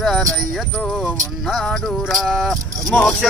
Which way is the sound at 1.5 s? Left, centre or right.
Centre.